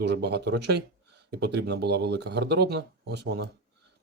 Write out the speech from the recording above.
Дуже багато речей, і потрібна була велика гардеробна. Ось вона.